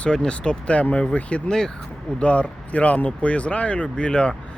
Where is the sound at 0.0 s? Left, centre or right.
Left.